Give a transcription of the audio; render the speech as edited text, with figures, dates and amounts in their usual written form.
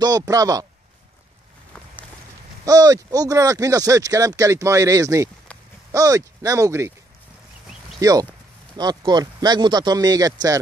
Doprava. Úgy, ugranak, mint a szöcske, nem kell itt majrézni. Úgy, nem ugrik. Jó, akkor megmutatom még egyszer.